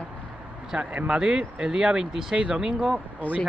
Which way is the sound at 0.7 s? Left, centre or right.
Right.